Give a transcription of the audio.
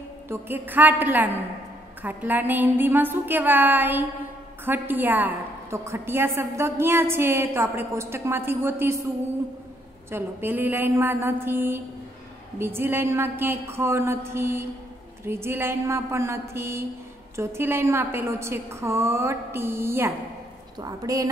તો કે ખાટલાનું. ખાટલાને હિન્દીમાં શું કહેવાય? ખટિયા. તો ખટિયા શબ્દ ક્યાં છે? તો આપણે કોષ્ટકમાંથી ગોતીશું. ચલો, પેલી લાઈનમાં નથી, બીજી લાઈનમાં ક્યાંય ખ નથી, ત્રીજી લાઈનમાં પણ નથી, ચોથી લાઈનમાં આપેલો છે ખટિયા. તો આપણે એના